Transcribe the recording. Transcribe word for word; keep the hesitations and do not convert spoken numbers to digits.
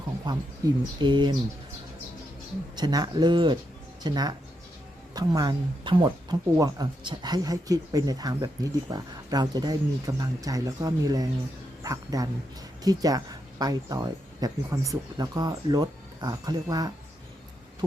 ของความอิ่มเอม ชนะเลิศ ชนะ ทั้งมันทั้งหมดทั้งปวงเออให้ให้คิดไปในทางแบบนี้ดีกว่า เราจะได้มีกำลังใจแล้วก็มีแรงผลักดันที่จะไปต่อแบบมีความสุข แล้วก็ลดเขาเรียกว่า